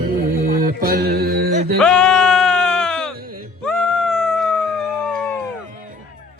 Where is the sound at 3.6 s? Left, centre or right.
Centre.